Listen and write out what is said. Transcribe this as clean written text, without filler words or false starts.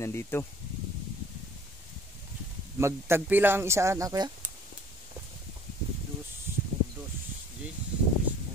Nandito. Magtagpila ang isa na kuya? 2 por 2 10.